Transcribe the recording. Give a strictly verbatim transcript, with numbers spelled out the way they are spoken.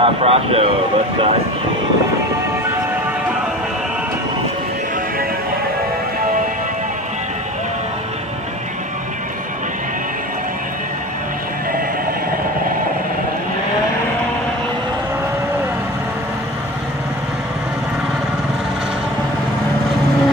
Frasho, left side.